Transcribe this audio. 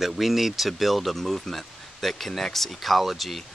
That we need to build a movement that connects ecology,